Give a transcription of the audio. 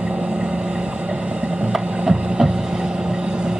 (no speech)